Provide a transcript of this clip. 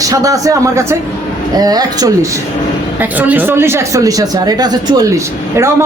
সাদা আছে আমার কাছে 41, 41, 40, 41 আছে। আর এটা আছে 44। এটাও।